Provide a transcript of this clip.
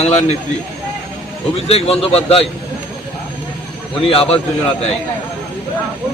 বাংলার নেত্রী অভিষেক বন্দ্যোপাধ্যায় উনি আবাস যোজনা দেয়।